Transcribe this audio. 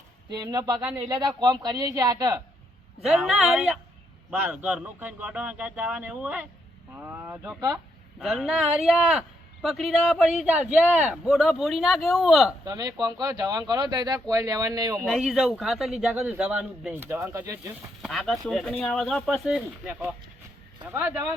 તે એમનો પગાર નહીં લેતા, કોમ કરીએ છીએ આ તો. જલના હરિયા. બાર ઘરનું ખાઈને ગોડો હંગાત જવાનું એવું હોય? હા, જો કે. જલના હરિયા પકડી રહેવા પડી ચાલશે, બોડો ફોડી નાખ એવું હે. તમે કોમ કરો, જવાન કરો તો કોઈ લેવાનું નહીં ઓમાં. નહીં જવું, ખાતર લીધા કદું જવાનું જ નહીં. જવાન કરજો જો. આગળ ચૂંટણી આવે તો પછી. લેખો લેખો જવાન.